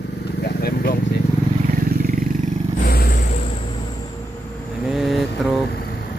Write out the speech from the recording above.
Nggak remblong sih. Ini truk.